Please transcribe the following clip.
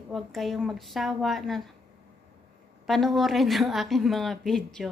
Huwag kayong magsawa na panoorin ang aking mga video.